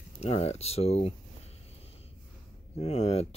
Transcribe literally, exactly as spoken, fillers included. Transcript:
Alright, so, alright.